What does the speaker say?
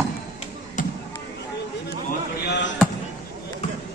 बहुत बढ़िया।